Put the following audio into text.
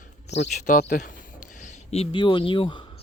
Прочитати. І BioNew.